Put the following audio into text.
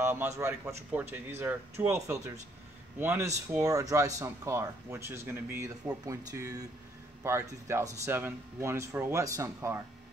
Maserati Quattroporte. These are two oil filters. One is for a dry sump car, which is going to be the 4.2 prior to 2007. One is for a wet sump car.